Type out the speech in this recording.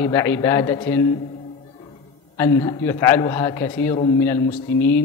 عبادة أن يفعلها كثير من المسلمين.